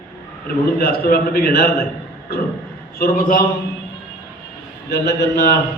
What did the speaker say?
आणि म्हणून जास्त वेळ आपलं मी घेणार नाही. सर्वप्रथम ज्यांना ज्यांना.